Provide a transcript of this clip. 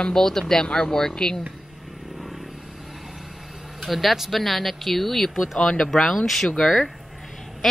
Both of them are working. So that's banana cue. You put on the brown sugar.